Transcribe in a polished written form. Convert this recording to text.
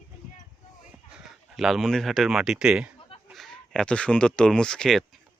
লালমনিরহাটের মাটিতে এত সুন্দর তরমুজ ক্ষেত।